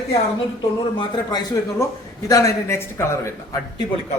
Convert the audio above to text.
690 മാത്രമേ പ്രൈസ് വരുന്നുള്ളൂ. ഇതാണ് അതിന്റെ നെക്സ്റ്റ് കളർ വരുന്നത്. അടിപൊളി കളർ.